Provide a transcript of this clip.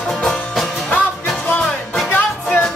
Hab geträumt die ganze